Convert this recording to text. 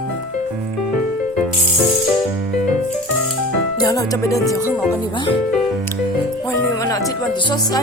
เดี๋ยวเราจะไปเดินเที่ยวข้างนอกกันดีกว่า วันนี้วันอาทิตย์วันที่สดใส